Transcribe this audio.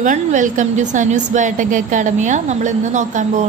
Welcome to Sanu's Biotech Academia. നമ്മൾ ഇന്ന് നോക്കാൻ പോകുന്നത്